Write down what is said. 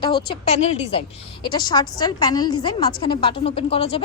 এটা হচ্ছে panel design, এটা shirt style panel design, মাঝখানে বাটন ওপেন করা যাবে।